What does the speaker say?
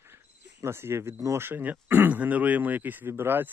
У нас є відношення, генеруємо якісь вібрації.